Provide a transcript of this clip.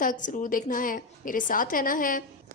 तक ज़रूर देखना है, मेरे साथ रहना है।